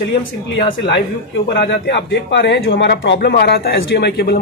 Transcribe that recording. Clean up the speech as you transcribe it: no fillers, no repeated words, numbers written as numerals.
चलिए हम सिंपली यहाँ से लाइव व्यू के ऊपर आ जाते हैं। आप देख पा रहे हैं जो हमारा प्रॉब्लम आ रहा था, HDMI cable.